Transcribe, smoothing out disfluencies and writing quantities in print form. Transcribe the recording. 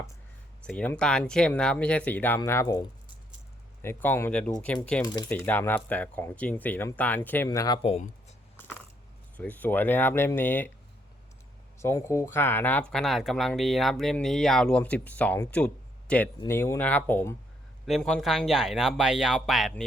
สีน้ำตาลเข้มนะครับ ไม่ใช่สีดำนะครับผม ในกล้องมันจะดูเข้มๆเป็นสีดำนะครับ แต่ของจริงสีน้ำตาลเข้มนะครับผม สวยๆเลยนะครับเล่มนี้ ทรงคูขานะครับ ขนาดกำลังดีนะครับ เล่มนี้ยาวรวม 12.7 นิ้วนะครับผม เล่มค่อนข้างใหญ่นะครับ ใบยาว 8 นิ้ว